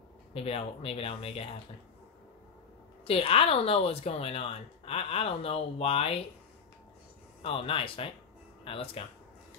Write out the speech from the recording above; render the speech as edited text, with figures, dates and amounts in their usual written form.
Maybe that'll make it happen. Dude, I don't know what's going on. I don't know why. Oh, nice, right? Alright, let's go.